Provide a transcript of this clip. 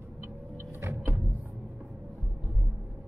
(no speech)